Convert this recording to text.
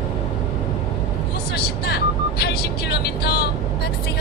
호수 식당 80km. 박세현.